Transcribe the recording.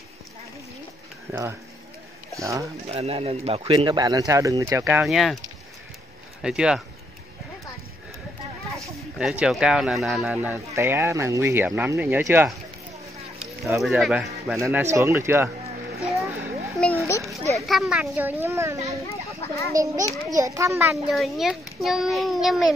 Rồi. Đó, bà khuyên các bạn làm sao đừng trèo cao nhá. Thấy chưa? Nếu trèo cao là té là nguy hiểm lắm đấy, nhớ chưa? Rồi bây giờ bà Nana xuống được chưa? Chưa. Mình biết giữ thăng bằng rồi nhưng mà mình biết giữ thăng bằng rồi nhưng mình.